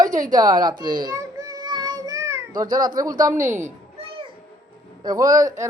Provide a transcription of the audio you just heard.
যাইতা রাত্রে? দরজা রাত্রে খুলতাম নি? এরপরে।